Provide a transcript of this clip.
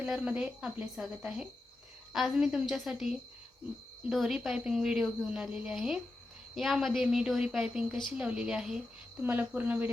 टेलरमध्ये आपले स्वागत आहे. आज मी तुमच्यासाठी दोरी पायपिंग व्हिडिओ घेऊन आलेले आहे. यामध्ये मी दोरी पायपिंग कशी लावलेली आहे, तुम्हाला पूर्ण व्हिडिओ.